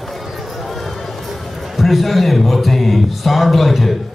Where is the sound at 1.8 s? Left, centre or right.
Centre.